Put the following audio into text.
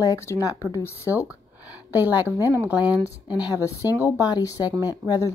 Legs do not produce silk. They lack venom glands and have a single body segment rather